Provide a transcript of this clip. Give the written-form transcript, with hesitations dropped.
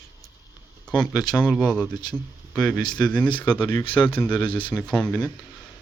Komple çamur bağladığı için bu evi istediğiniz kadar yükseltin derecesini kombinin.